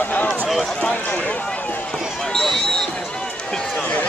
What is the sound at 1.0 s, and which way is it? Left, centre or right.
Speech, left.